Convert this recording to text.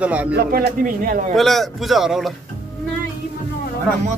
ल हामी पहिला तिमी हिँडिहाल। पहिला पूजा हराउ ल।